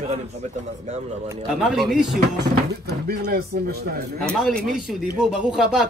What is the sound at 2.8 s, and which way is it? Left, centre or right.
Speech, right.